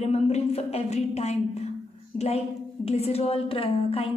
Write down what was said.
Remembering for every time. Glycerol.